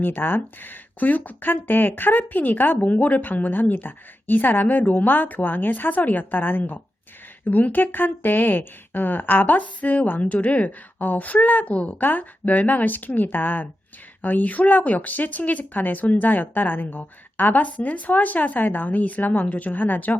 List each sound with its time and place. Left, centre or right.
0.0 s speech: left